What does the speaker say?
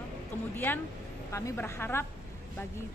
Kemudian kami berharap bagi